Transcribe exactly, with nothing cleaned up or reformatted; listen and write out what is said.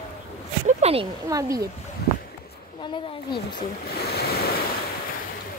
Look at him, in my beard. No, no time for him still.